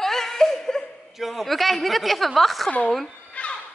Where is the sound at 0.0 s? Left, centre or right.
Centre.